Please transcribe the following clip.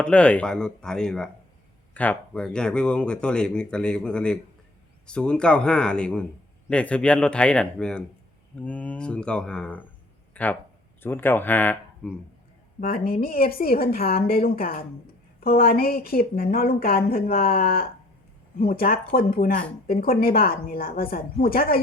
เลย ป้ายรถไถนี่ล่ะ ครับ แยกไปเบิ่งก็ตัวเลขมันก็เลข 095 เลขมัน เลขทะเบียนรถไถนั่น แม่น อืม 095 ครับ 095 บาดนี้มี FC เพิ่นถามได้ลุงการ เพราะว่าในคลิปนั้นเนาะลุงการเพิ่นว่าฮู้จักคนผู้นั้นเป็นคนในบ้านนี่ล่ะว่าซั่นฮู้จักอา